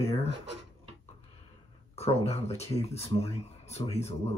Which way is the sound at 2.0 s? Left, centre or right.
Left.